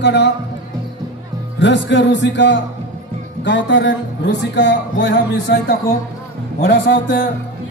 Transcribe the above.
ᱠᱟᱱᱟ ᱨᱟᱹᱥᱠᱟᱹ ᱨᱩᱥᱤᱠᱟ ᱜᱟᱶᱛᱟ ᱨᱮᱱ ᱨᱩᱥᱤᱠᱟ ᱵᱚᱭᱦᱟ ᱢᱤᱥᱨᱟᱧ ᱛᱟᱠᱚ, ᱚᱱᱟ ᱥᱟᱶᱛᱮ।